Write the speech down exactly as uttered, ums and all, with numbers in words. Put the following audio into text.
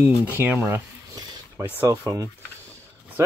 Camera to my cell phone. So.